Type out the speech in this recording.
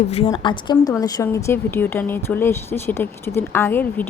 Everyone, আজকে আমি তোমাদের সঙ্গে যে ভিডিওটা নিয়ে চলে এসেছি সেটা কিছুদিন আগের ভিডিও।